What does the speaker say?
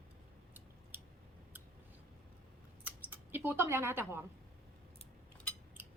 อีปูต้มแล้วนะแต่หอม